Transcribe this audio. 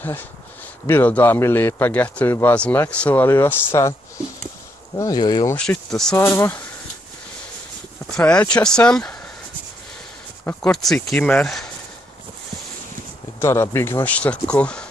Birodalmi lépegető, bazd meg, szóval ő aztán... Nagyon jó, most itt a szarva. Hát ha elcseszem, akkor ciki, mert egy darabig most akkor.